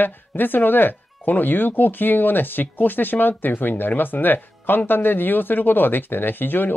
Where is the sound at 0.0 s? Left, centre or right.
Left.